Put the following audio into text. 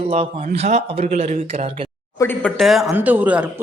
அன்ஹா அவர்கள் அறிவிக்கிறார்கள். அப்படிப்பட்ட அந்த ஒரு அற்புத